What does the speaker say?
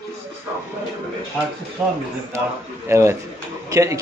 Artık son bizim de artık. Evet.